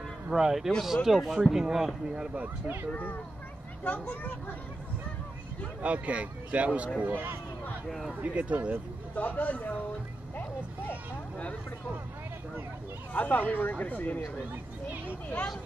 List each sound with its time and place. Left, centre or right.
0.3 s speech: centre
0.7 s speech: centre
2.3 s speech: right
3.8 s speech: left
5.8 s speech: right
9.1 s speech: left
13.1 s speech: left